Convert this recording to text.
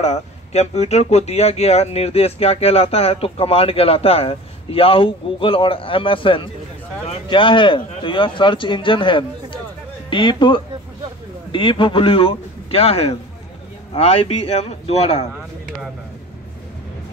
Computer को दिया गया निर्देश क्या कहलाता है? तो कमांड कहलाता है। याहू, गूगल और MSN क्या है? तो यह सर्च इंजन है। डीप ब्लू क्या है? IBM द्वारा।